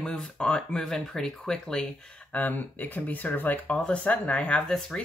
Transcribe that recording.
Move in pretty quickly. It can be sort of like all of a sudden I have this